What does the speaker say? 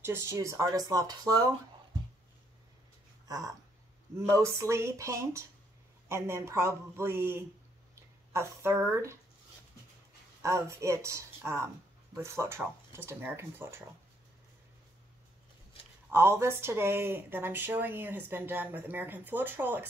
Just use Artist Loft Flow, mostly paint, and then probably a third of it with Floetrol, just American Floetrol. All this today that I'm showing you has been done with American Floetrol.